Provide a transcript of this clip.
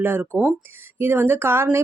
இருக்கும். இது வந்து காரணை.